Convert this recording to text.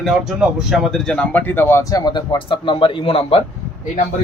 নেওয়ার জন্য অবশ্যই আমাদের যে নাম্বারটি দেওয়া আছে, আমাদের WhatsApp number, imo number, এই নাম্বারে।